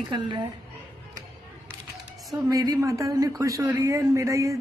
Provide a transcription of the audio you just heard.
निकल रहा है। सो मेरी माता रानी खुश हो रही है, मेरा ये।